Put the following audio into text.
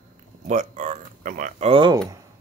What am I? Oh.